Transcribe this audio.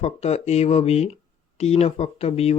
फक्त ए व बी, 3 फक्त बी.